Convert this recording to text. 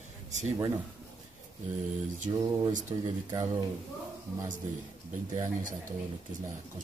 Sí, bueno, yo estoy dedicado más de 20 años a todo lo que es la